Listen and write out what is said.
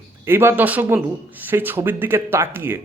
এইবার দর্শক বন্ধু, সেই ছবির দিকে তাকিয়ে।